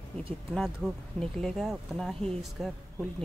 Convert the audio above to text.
ये जितना धूप निकलेगा उतना ही इसका फूल।